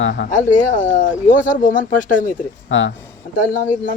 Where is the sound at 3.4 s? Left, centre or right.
Left.